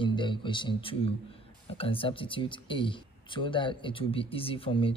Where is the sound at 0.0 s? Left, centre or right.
Centre.